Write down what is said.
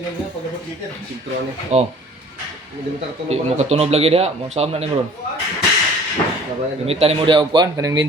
Oh. Di mo katunob lagi diha, mo saan na nimo ron. Gamitan nimo diha og kuan kaning.